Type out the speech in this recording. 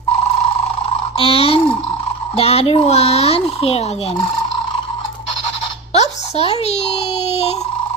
And the other one here again. Oops, sorry.